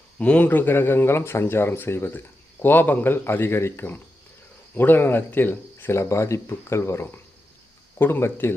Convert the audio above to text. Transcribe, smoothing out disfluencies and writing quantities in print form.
3 கிரகங்களும் சஞ்சாரம் செய்வது. கோபங்கள் அதிகரிக்கும். உடல்நலத்தில் சில பாதிப்புகள் வரும். குடும்பத்தில்.